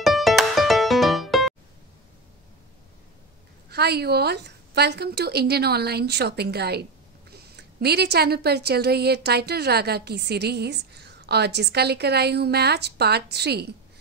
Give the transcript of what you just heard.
Hi you all, welcome to Indian online shopping guide. मेरे channel पर चल रही है टाइटन रागा की सीरीज और जिसका लेकर आई हूँ मैं आज पार्ट 3।